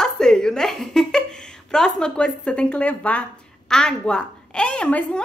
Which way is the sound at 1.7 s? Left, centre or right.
Centre.